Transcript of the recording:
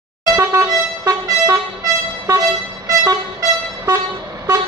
(no speech)